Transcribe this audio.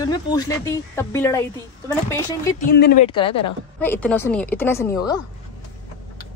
मैं पूछ लेती तब भी लड़ाई थी, तो मैंने पेशेंटली 3 दिन वेट करा तेरा। भाई इतना से नहीं होगा।